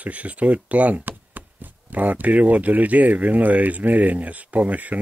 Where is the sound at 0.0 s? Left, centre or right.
Right.